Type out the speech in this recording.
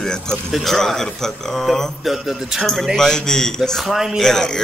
That puppy. The drive, the puppy. The determination, the climbing out.